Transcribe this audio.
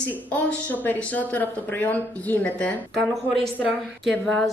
Όσο περισσότερο από το προϊόν γίνεται. Κάνω χωρίστρα και βάζω.